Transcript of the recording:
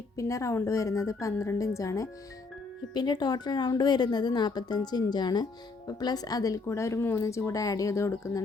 ഹിപ്പിന്റെ round വരുന്നത് 12 ഇഞ്ചാണ്. ഹിപ്പിന്റെ total round വരുന്നത് 45 ഇഞ്ചാണ്. അപ്പോൾ പ്ലസ് അതിൽ കൂടെ ഒരു 3 ഇഞ്ച് കൂടെ ആഡ് ചെയ്ത് കൊടുക്കുന്നുണ്ട്.